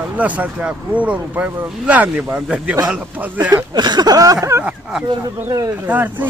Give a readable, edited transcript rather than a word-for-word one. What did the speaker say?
10 اتیا کروڑ روپے لاندې باندې دیواله پځې.